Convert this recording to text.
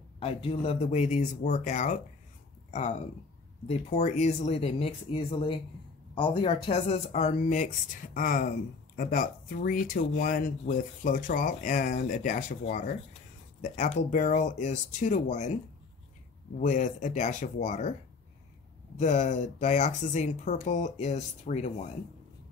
I do love the way these work out. They pour easily, they mix easily. All the Artezas are mixed about 3 to 1 with Floetrol and a dash of water. The Apple Barrel is 2 to 1 with a dash of water. The Dioxazine Purple is 3 to 1.